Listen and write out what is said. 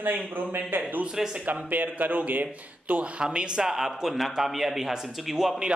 Improvement है, दूसरे से कंपेयर करोगे तो हमेशा आपको नाकामयाबी हासिल, क्योंकि वो अपनी।